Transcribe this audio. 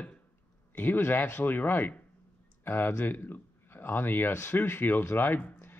He was absolutely right. On the Sioux shields that I